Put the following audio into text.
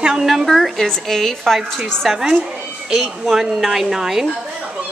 Account number is A5278199.